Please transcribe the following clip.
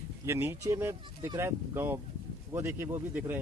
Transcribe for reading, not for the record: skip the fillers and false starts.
ये नीचे में दिख रहा है गांव, वो देखिए वो भी दिख रहे हैं।